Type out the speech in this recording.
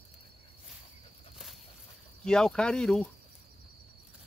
Que é o cariru.